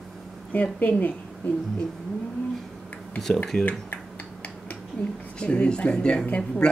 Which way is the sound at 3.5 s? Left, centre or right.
Left.